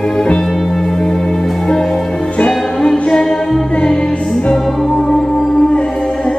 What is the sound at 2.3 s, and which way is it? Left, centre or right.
Music, left.